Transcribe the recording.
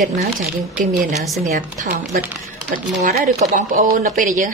មកចាយើងគេមានសម្រាប់ថង់បិទមាត់ឬក៏បងប្អូននៅពេលដែលយើង។